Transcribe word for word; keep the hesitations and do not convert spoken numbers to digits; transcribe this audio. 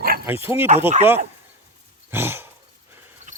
아니 송이버섯과.